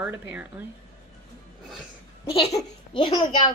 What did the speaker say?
Apparently. Yeah, we got.